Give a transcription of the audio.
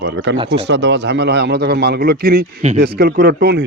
পারবে, কারণ খুচরা দেওয়া ঝামেলা হয়। আমরা যখন মালগুলো কিনি স্কেল করে টোন।